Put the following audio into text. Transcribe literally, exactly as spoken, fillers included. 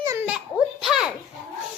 남매 오 탄.